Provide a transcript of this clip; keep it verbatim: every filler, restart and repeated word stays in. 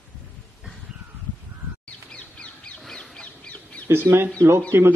इसमें लॉक की मदद।